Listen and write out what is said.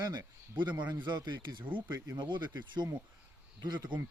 Будемо організувати якісь групи і наводити в цьому дуже такому.